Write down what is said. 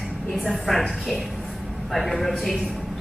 It's a front kick, but you're rotating.